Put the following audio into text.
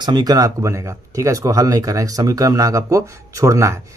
समीकरण आपको बनेगा, ठीक है। इसको हल नहीं करना है, समीकरण बना कर आपको छोड़ना है।